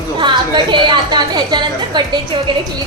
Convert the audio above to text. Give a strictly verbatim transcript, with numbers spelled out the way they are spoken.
हा, पण हे आता आम्ही ह्याच्यानंतर बड्डेची वगैरे क्लिप.